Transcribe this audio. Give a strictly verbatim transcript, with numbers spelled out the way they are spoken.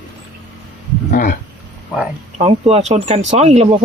อ่า ไป สองตัวชนกันสองอีกแล้วบ่